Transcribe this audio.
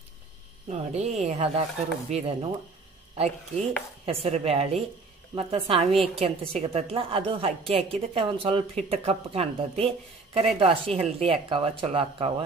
ನೋಡಿ, ಹದಾಕ ರುಬ್ಬಿದನು. ಅಕ್ಕಿ, ಹೆಸರು ಬ್ಯಾಳಿ ಮತ್ತು ಸಾವಿ ಅಕ್ಕಿ ಅಂತ ಸಿಗತೈತಲ್ಲ, ಅದು ಅಕ್ಕಿ ಹಾಕಿದಕ್ಕೆ ಒಂದು ಸ್ವಲ್ಪ ಹಿಟ್ಟು ಕಪ್ಪು ಕಾಣ್ತೈತಿ. ಕರೆ ದ್ವಾಸೆ ಹೆಲ್ದಿ ಆಕ್ಕಾವ, ಚಲೋ ಆಕ್ಕಾವ.